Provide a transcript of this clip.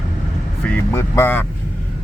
ฟิล์มมืดมาก